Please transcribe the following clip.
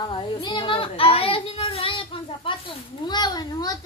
Mire, mamá, a ellos sí nos regañan con zapatos nuevos nosotros.